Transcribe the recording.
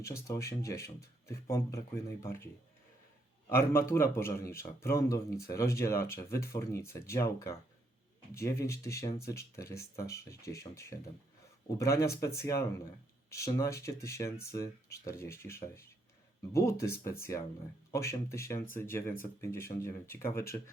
180. Tych pomp brakuje najbardziej. Armatura pożarnicza, prądownice, rozdzielacze, wytwornice, działka 9467. Ubrania specjalne 13 046. Buty specjalne 8959. Ciekawe, czy